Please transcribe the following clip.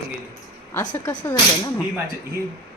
गेली. असं कसं झालं ना मग? ही माझी ही.